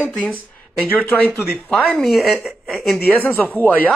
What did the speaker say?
Things, and you're trying to define me in the essence of who I